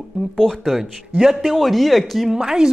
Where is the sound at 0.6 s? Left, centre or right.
Centre.